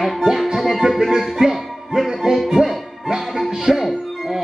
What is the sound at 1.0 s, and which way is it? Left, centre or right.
Music, centre.